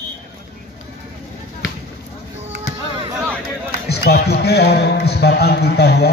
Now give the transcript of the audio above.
इस बार चूके और इस बार अंक मिलता हुआ।